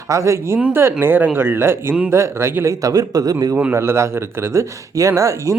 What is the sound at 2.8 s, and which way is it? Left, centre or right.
Speech, right.